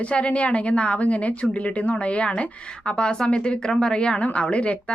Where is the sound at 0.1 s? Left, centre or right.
Left.